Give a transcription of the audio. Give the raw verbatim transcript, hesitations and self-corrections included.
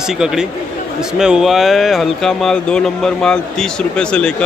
देसी ककड़ी, इसमें हुआ है हल्का माल, दो नंबर माल तीस रुपये से लेकर।